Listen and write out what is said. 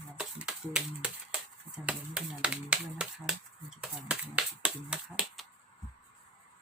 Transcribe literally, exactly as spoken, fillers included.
ราศีตุล ประจำเดือนมิถุนายนนี้ด้วยนะคะคุณติดตามขอบคุณนะคะ